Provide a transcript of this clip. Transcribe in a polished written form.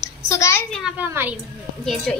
So guys यहाँ पे हमारी ये जो।